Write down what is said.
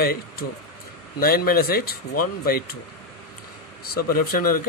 By 2. 9 minus 8, 1 by 2. So இப்போ left side இருக்குது.